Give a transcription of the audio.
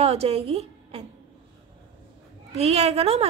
हो जाएगी? एन। यही आएगा ना हमारे।